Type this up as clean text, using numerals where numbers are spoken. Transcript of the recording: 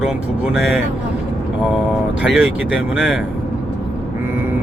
그런 부분에 달려 있기 때문에.